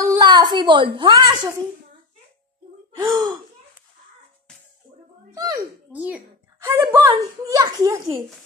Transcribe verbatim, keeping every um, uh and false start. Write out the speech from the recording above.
يلا في ball. ها شوفي. هذا ball yucky yucky.